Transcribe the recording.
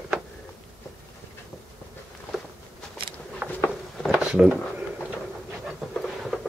Excellent.